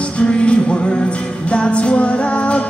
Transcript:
Three words, that's what I'll